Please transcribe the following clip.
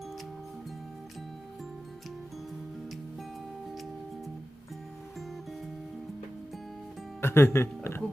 Aku.